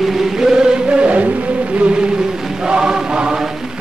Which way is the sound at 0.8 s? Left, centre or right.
Right.